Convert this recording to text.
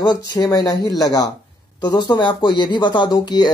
लगभग 6 महीना ही लगा। तो दोस्तों मैं आपको ये भी बता दूं कि